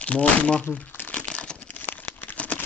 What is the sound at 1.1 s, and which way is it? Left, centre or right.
Crumpling, centre.